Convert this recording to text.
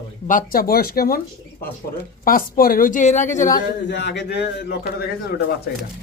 বাচ্চা বয়স কেমন? 5 পরে। 5 পরের। ওই যে এর আগে যে আগে যে লক্ষাটা দেখেছেন ওটা বাচ্চা এটা।